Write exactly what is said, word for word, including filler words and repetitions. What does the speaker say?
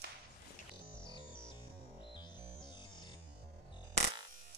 (no speech)